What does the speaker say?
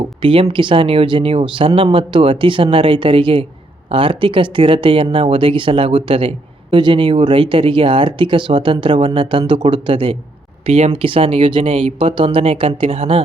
PM Kisan ಯೋಜನೆಯು ಸಣ್ಣ ಮತ್ತು ಅತಿ ಸಣ್ಣ ರೈತರಿಗೆ ಆರ್ಥಿಕ ಸ್ಥಿರತೆಯನ್ನು ಒದಗಿಸಲಾಗುತ್ತದೆ. ಯೋಜನೆಯು ರೈತರಿಗೆ ಆರ್ಥಿಕ ಸ್ವಾತಂತ್ರ್ಯವನ್ನು ತಂದುಕೊಡುತ್ತದೆ. ಪಿಎಂ ಕಿಸಾನ್ ಯೋಜನೆ 21ನೇ ಕಂತಿನ ಹಣ.